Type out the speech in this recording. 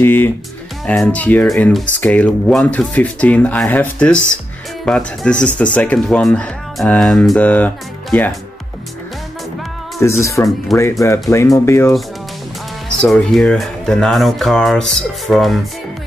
And here in scale 1 to 15 I have this, but this is the second one, and yeah, this is from Playmobil. So here the Nanocars from